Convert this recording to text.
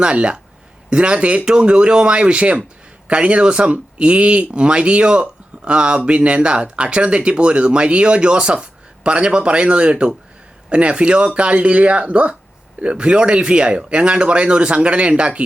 അല്ല. ഇതിനകത്ത് ഏറ്റവും ഗൗരവമായ വിഷയം, കഴിഞ്ഞ ദിവസം ഈ മരിയോ പിന്നെ എന്താ അക്ഷരം തെറ്റിപ്പോരുത്, മരിയോ ജോസഫ് പറഞ്ഞപ്പോൾ പറയുന്നത് കേട്ടു, പിന്നെ ഫിലോഡൽഫിയായോ എങ്ങാണ്ട് പറയുന്ന ഒരു സംഘടന ഉണ്ടാക്കി.